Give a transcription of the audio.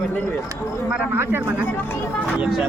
મારામાં આચારમાં નાખે.